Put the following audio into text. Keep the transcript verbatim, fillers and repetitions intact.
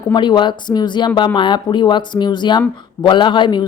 কুমারী wax museum বা Mayapuri wax museum বলা হয়।